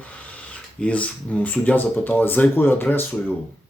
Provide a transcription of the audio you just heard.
І суддя запитала, за якою адресою.